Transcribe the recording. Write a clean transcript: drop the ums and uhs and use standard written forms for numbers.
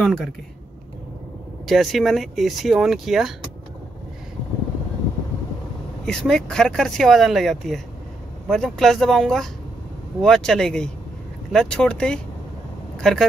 On करके। जैसे ही मैंने एसी ऑन किया, इसमें खरखर सी आवाज़ आने लग जाती है, मगर जब क्लच दबाऊंगा वो आवाज़ चले गई, क्लच छोड़ते ही खरखर।